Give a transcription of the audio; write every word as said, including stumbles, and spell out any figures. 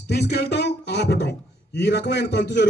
తీసుకెళ్ళటం, ఆపటం, ఈ రకమైన తంతు జరుగుతుంది.